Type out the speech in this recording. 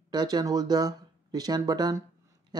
Touch and hold the recent button.